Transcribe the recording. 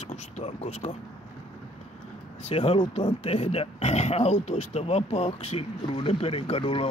Keskustaan, koska se halutaan tehdä autoista vapaaksi. Runebergin kadulla.